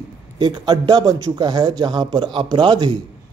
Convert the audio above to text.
एक अड्डा बन चुका है जहां पर अपराधी।